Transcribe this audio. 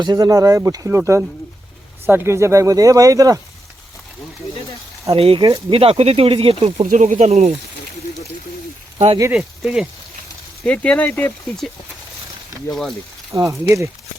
वर्षाचा नारळ आहे, बुटकी लोटन, 60 किलोच्या बॅगमध्ये. ए भाई, इधर. अरे इकडे मी दाखवतो, तेवढीच घेतो, पुढचं डोकं चालू नको. हां, घे ते, ते घे, ते ते नाही, ते तिचे. ये वाले. हां, घे ते.